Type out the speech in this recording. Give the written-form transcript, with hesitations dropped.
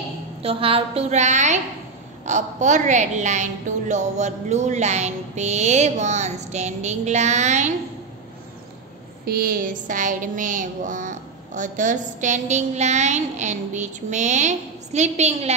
तो how to write? Upper red line to lower blue line पे one standing line, फिर side में other standing line and बीच में sleeping line.